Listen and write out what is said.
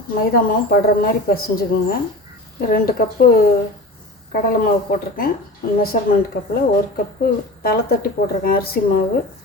மைதா மாவு படுற மாதிரி பிசைஞ்சுக்கோங்க. 2 கப்பு கடலை மாவு போட்டிருக்கேன். மெஷர்மெண்ட் கப்பில் 1 கப்பு தலை தட்டி போட்டிருக்கேன் அரிசி மாவு.